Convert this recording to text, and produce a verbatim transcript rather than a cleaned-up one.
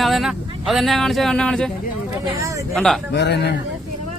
അതെന്നാ അതെന്നാ കാണിച്ചേ, എന്നാ കാണിച്ചേ, കണ്ടാ? വേറെ എന്നാ?